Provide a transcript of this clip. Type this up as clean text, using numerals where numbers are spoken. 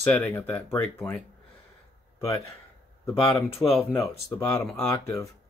Setting at that breakpoint, but the bottom 12 notes, the bottom octave